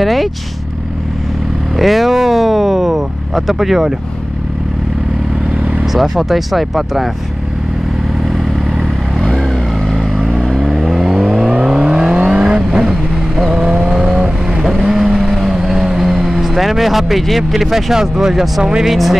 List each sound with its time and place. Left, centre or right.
0.0 s speech: centre
1.8 s vehicle: centre
5.9 s speech: centre
9.9 s vehicle: centre
17.5 s speech: centre